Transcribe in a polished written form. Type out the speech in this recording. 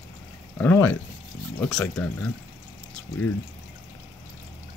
I don't know why it looks like that, man. It's weird.